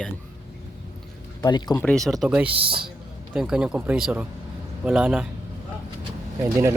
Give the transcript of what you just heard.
Yan. Palit compressor to, guys. Ito yung kanyang compressor, oh. Wala na. Kaya hindi na.